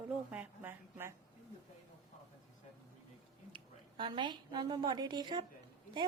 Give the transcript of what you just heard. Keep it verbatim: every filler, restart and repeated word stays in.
ลูกมา มา มา นอนไหม นอนบนเบาะดีๆครับ